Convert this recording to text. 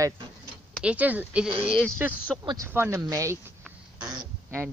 It's just so much fun to make. And